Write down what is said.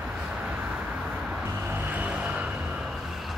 (no speech)